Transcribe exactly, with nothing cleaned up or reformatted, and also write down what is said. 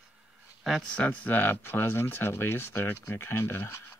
That's, that's uh, pleasant, at least. They're, they're kind of...